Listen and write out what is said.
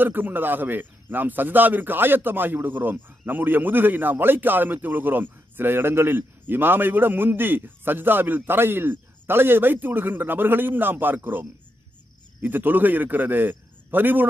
அதற்கு முன்னதாகவே நாம் சஜ்தாவிற்கு ஆயத்தமாகி விடுகிறோம். நம்முடைய முதுகை நாம் வளைக்க ஆரம்பித்து விடுகிறோம். சில இடங்களில் இமாமை விட முந்தி சஜ்தாவில் தரையில் தலையை வைத்து விடுகின்ற நபர்களையும் நாம் பார்க்கிறோம். இந்த தொழுகை இருக்கிறது பரிபூர்ண.